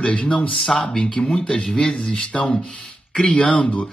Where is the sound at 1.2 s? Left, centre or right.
Left.